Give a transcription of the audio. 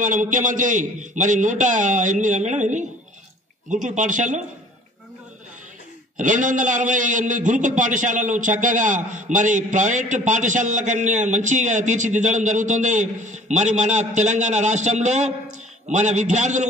మన ముఖ్యమంత్రి మరి 108 మేడం ఇది గురుకుల పాఠశాలలు 268 గురుకుల పాఠశాలలు చక్కగా మరి ప్రైవేట్ పాఠశాలల కన్నా మంచిగా తీర్చిదిద్దడం జరుగుతుంది. మరి మన తెలంగాణ రాష్ట్రంలో మన విద్యార్థులు.